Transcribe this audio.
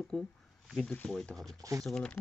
বিদ্যুৎ প্রবাহিত হবে খুব বলতো।